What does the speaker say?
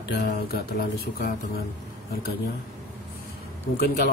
Ada nggak terlalu suka dengan harganya. Mungkin kalau